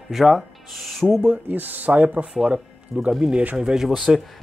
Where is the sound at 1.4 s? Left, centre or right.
Right.